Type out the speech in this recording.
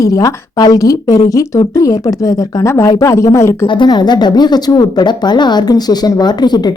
பல்கி பெருகி தொற்று ஏற்படுத்துவதற்கான வாய்ப்பு அதிகமாக இருக்கு. அதனால தான் WHO உட்பட பல organisation water heater.